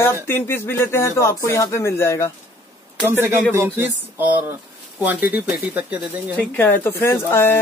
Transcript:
आप 3 पीस भी लेते हैं तो आपको यहाँ पे मिल जाएगा, कम से कम 3 पीस और क्वांटिटी पेटी तक के दे देंगे। ठीक है, तो फ्रेंड्स।